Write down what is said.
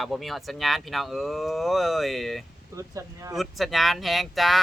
บ่มีฮอดสัญญาณพี่น้องเอ้ย อึดสัญญา อึดสัญญาณแฮงจ้